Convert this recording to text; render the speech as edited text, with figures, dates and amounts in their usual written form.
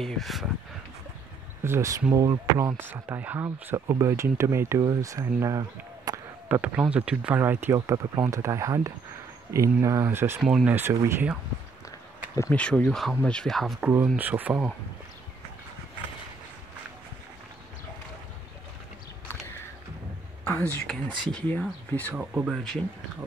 With the small plants that I have, the aubergine, tomatoes and pepper plants, the two variety of pepper plants that I had in the small nursery here. Let me show you how much they have grown so far. As you can see here, these are aubergine.